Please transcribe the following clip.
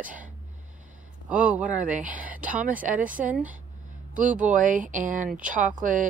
Oh, what are they? Thomas Edison, Blue Boy, and Chocolate.